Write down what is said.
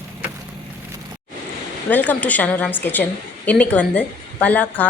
Welcome to Shanuram's kitchen. இன்றைக்கி வந்து பலாக்கா.